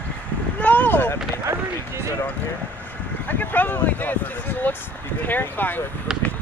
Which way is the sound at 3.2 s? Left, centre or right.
Left.